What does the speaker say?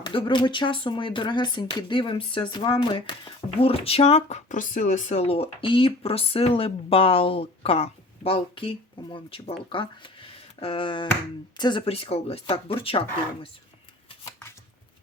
Доброго часу, мої дорогесенькі, дивимося з вами Бурчак, просили село, і просили Балка. Балки, по-моєму, чи Балка. Це Запорізька область. Так, Бурчак дивимось.